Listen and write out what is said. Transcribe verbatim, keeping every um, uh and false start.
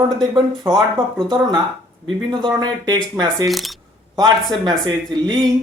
দেখবেন ফ্রড বা প্রতারণা বিভিন্ন ধরনের text message, WhatsApp message, link.